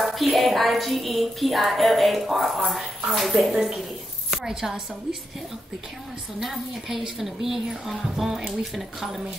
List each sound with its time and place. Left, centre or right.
0.0 s music: centre
4.5 s a woman's voice: centre
6.4 s a woman's voice: centre
8.5 s music: centre